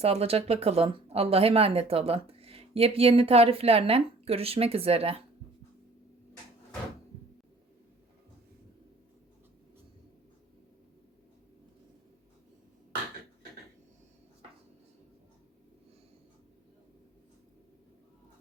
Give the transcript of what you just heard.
Sağlıcakla kalın. Allah'a emanet olun. Yepyeni tariflerle görüşmek üzere.